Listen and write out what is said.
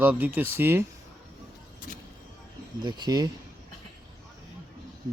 দিতেছি, দেখি।